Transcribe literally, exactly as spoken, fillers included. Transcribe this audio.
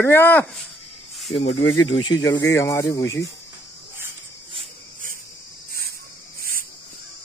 ये मडुए की धूसी जल गई हमारी भूसी।